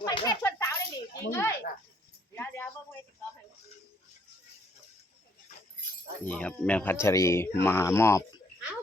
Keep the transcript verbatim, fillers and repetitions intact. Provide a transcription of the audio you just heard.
ไปแค่ชวนสาวเลยนี่จริงเลย เดี๋ยวเดี๋ยวเบิ่งไว้ติดต่อให้ นี่ครับ แม่พัชรีมามอบ